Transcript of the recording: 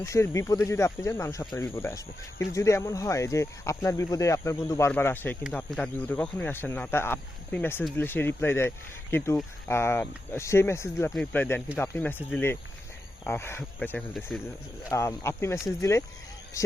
মানুষের বিপদে যদি আপনি যান, মানুষ আপনার বিপদে আসবে। কিন্তু যদি এমন হয় যে আপনার বিপদে আপনার বন্ধু বারবার আসে, কিন্তু আপনি তার বিপদে কখনোই আসেন না, তা আপনি মেসেজ দিলে সে রিপ্লাই দেয়, কিন্তু সেই মেসেজ দিলে আপনি রিপ্লাই দেন, কিন্তু আপনি মেসেজ দিলে পেঁচায় ফেলতেছি, আপনি মেসেজ দিলে সে